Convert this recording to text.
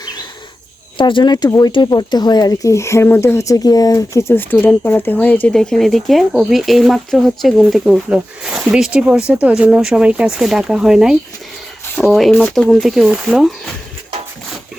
তার জন্য একটু বইটই পড়তে হয় আর কি। এর মধ্যে হচ্ছে গিয়ে কিছু স্টুডেন্ট পড়াতে হয়। এই যে দেখেন এদিকে অভি এইমাত্র হচ্ছে ঘুম থেকে উঠলো, বৃষ্টি পড়ছে তো ওই জন্য সবাইকে আজকে ডাকা হয় নাই, ও এইমাত্র ঘুম থেকে উঠলো।